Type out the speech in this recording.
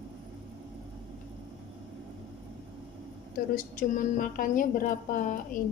Terus cuman makannya berapa ini?